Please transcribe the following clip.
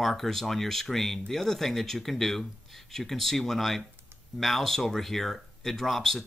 Markers on your screen. The other thing that you can do is you can see when I mouse over here, it drops a